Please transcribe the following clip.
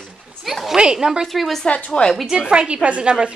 Wait, number 3 was that toy. We did Frankie present number